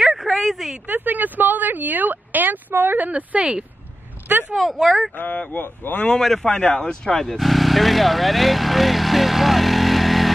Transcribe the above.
You're crazy. This thing is smaller than you and smaller than the safe. This won't work. Well, only one way to find out. Let's try this. Here we go. Ready? 3, 2, 1.